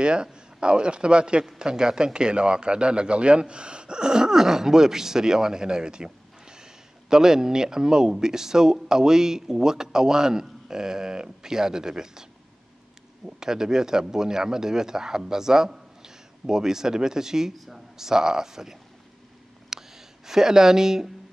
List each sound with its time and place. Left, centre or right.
0.0 s a man's voice: right
13.4 s a man's voice: centre
19.7 s a sound: centre